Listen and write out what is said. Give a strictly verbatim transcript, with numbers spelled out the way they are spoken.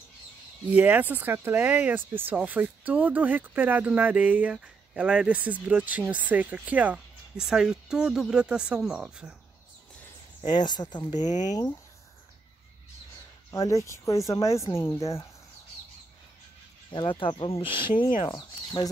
E essas catleias, pessoal, foi tudo recuperado na areia. Ela era esses brotinhos secos aqui, ó. E saiu tudo brotação nova. Essa também. Olha que coisa mais linda. Ela tava murchinha, ó. Mas